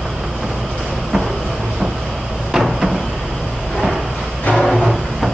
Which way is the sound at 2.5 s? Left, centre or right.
Centre.